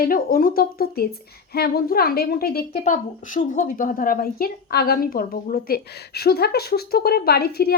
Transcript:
এলো অনুতপ্ত তেজ। হ্যাঁ বন্ধুরা, আমরা এমনটাই দেখতে পাবো শুভ বিবাহ ধারাবাহিকের আগামী পর্বগুলোতে। সুধাকে সুস্থ করে বাড়ি ফিরে।